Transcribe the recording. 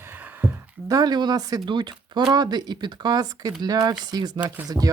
Далі у нас ідуть поради і підказки для всіх знаків зодіаку.